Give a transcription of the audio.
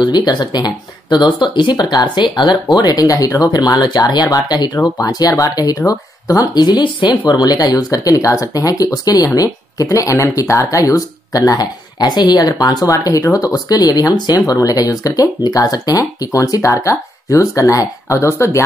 भी कर सकते हैं। तो दोस्तों इसी प्रकार से अगर और रेटिंग का हीटर हो, फिर मान लो 4000 वाट का हीटर हो, 5000 वाट का हीटर हो, तो हम इजीली सेम फॉर्मूले का यूज करके निकाल सकते हैं कि उसके लिए हमें कितने mm की तार का यूज करना है। ऐसे ही अगर 500 वाट का हीटर हो तो उसके लिए भी हम सेम फॉर्मूले का यूज करके निकाल सकते हैं कि कौन सी तार का यूज करना है। और दोस्तों ध्यान